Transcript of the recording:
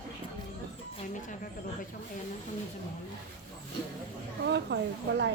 ใครไม่ใช่ก็กระโดดไปช่องแอนนะช่องมีสมองนะ โอ้ยข่อยบ่ไล